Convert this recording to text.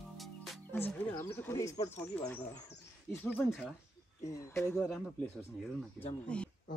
होइन, हाम्रो त कुनै स्पट छ कि भनेर। स्पट पनि छ, तर एकदम राम्रो प्लेसहरू छन्, हेरौँ न। जाउँ।